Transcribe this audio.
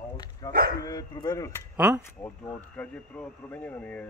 A od kad su je promenili? A? Od kad je promenjena nije?